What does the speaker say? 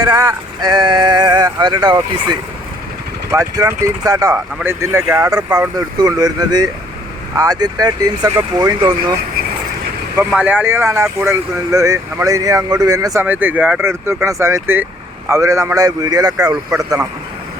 അവരുടെ ഓഫീസ് വജ്രം ടീംസാട്ടോ നമ്മുടെ ഇതിന്റെ ഗാർഡർ ഇപ്പം അവിടുന്ന് എടുത്തു കൊണ്ടുവരുന്നത്. ആദ്യത്തെ ടീംസൊക്കെ പോയി തോന്നുന്നു. ഇപ്പം മലയാളികളാണ് ആ കൂടെ ഉള്ളത്. നമ്മൾ ഇനി അങ്ങോട്ട് വരുന്ന സമയത്ത് ഗാർഡർ എടുത്തു വെക്കുന്ന സമയത്ത് അവർ നമ്മളെ വീഡിയോയിലൊക്കെ ഉൾപ്പെടുത്തണം.